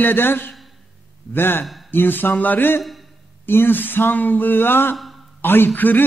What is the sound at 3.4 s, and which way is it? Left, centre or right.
Speech, left.